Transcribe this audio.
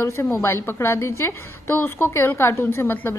उसे मोबाइल पकड़ा दीजिए तो उसको केवल कार्टून से मतलब।